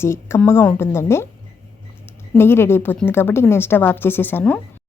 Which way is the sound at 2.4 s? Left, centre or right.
Left.